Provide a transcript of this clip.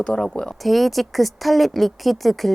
더라고요. 데이지크 스타릿 리퀴드.